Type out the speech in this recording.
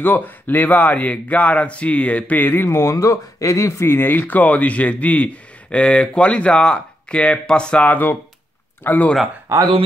Le varie garanzie per il mondo ed infine il codice di qualità che è passato. Allora,